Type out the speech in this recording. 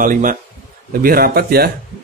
Lebih rapat ya.